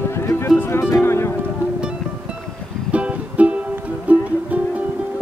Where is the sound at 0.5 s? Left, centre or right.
Left.